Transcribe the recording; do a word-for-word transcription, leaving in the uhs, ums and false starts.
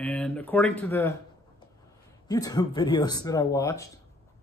And according to the YouTube videos that I watched,